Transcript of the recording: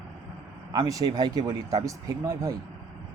আমি সেই ভাইকে বলি, তাবিজ ফেক নয় ভাই।